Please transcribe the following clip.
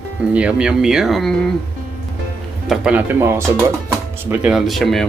Yum, yum, yum. Takpan natin mga kasagwan. Tapos balikan natin siya maya.